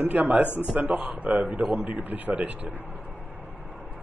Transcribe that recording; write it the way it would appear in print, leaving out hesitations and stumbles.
Sind ja meistens dann doch wiederum die üblich Verdächtigen.